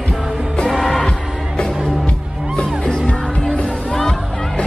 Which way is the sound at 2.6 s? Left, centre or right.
Left.